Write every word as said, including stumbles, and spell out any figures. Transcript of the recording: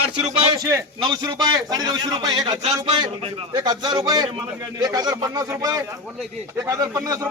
आठशे रुपये, नऊशे रुपये, साडे नऊशे रुपये, एक हजार रुपये, एक हजार रुपये, एक हजार पन्नास रुपये, एक हजार पन्नास रुपये.